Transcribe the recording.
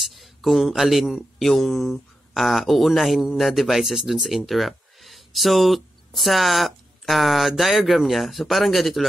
Kung alin yung uunahin na devices dun sa interrupt. So, sa diagram niya, so parang ganito lang.